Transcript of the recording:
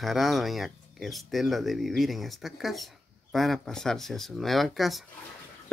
Dejará doña Estela de vivir en esta casa para pasarse a su nueva casa.